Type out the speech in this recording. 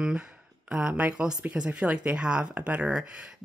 Michaels because I feel like they have a better